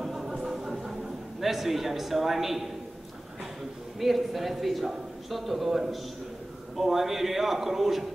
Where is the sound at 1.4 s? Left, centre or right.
Centre.